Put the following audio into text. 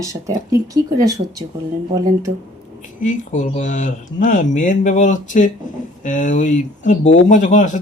সাথে আপনি কি করে সহ্য করলেন বলেন তো? কি করবার না, মেন ব্যাপার হচ্ছে ওই মানে বৌমা যখন আসে।